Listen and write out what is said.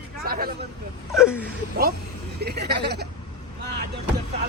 सांगायला बंद कर.